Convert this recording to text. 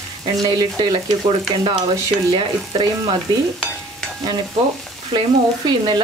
എണ്ണയിലിട്ട് ഇളക്കി കൊടുക്കേണ്ട ആവശ്യമില്ല, ഇത്രയും മതി. ഞാനിപ്പോൾ ഫ്ലെയിം ഓഫ് ചെയ്യുന്നില്ല.